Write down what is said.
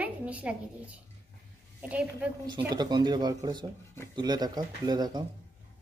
জিনিস লাগিয়ে দিয়েছি। এটা এইভাবে ঘুরছে। সুতোটা কোন দিকে বার করেছো? তুলে দেখাও, খুলে দেখাও।